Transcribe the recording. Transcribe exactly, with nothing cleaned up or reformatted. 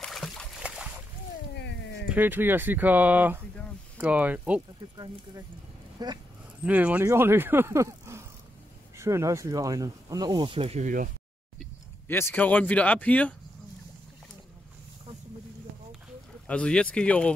Petri, Jessica. Geil. Oh. Ich hab jetzt gar nicht mit gerechnet. Nee, meine ich auch nicht. Schön, da ist wieder eine. An der Oberfläche wieder. Jessica räumt wieder ab hier. Kannst du mir die wieder rausholen? Also jetzt gehe ich auch auf.